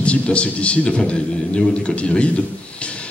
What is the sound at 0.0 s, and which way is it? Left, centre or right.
A man's voice, left.